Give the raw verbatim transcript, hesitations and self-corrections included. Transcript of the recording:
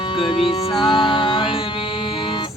Kavi Salve.